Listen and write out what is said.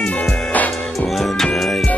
Night, one night.